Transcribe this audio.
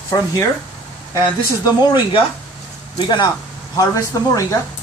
From here, and this is the moringa. We're gonna harvest the moringa.